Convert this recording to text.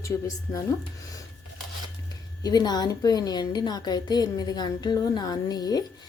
చూపిస్తున్నాను. ఇవి నానిపోయినాయండి. నాకైతే 8 గంటలు నానియి.